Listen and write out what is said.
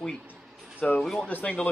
Wheat. So we want this thing to look